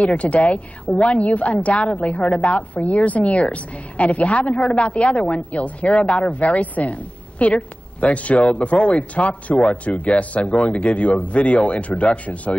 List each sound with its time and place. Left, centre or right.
0.0 s a woman's voice: left